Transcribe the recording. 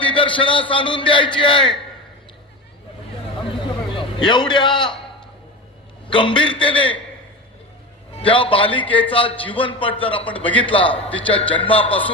निदर्शनास आणून द्यायची आहे. एवढ्या गंभीरतेने त्या बालिकेचा जीवनपट जर आपण बघितला, तिच्या जन्मापासून.